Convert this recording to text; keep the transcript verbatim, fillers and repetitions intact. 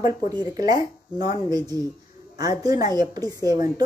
சாம்பல் பொடி இருக்குல்ல, நான்வெஜ்ஜி, அது நான் எப்படி செய்வேன்ட்டு.